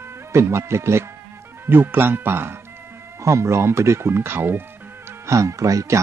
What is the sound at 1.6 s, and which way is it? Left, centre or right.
Speech, right.